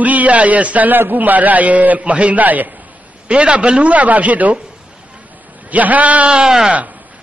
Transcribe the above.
ရိယရဲ့ စန္ဒကုမာရရဲ့ မဟိန္ဒရဲ့ ပိဋကဘလူးကဘာဖြစ်တော့ ယဟန်။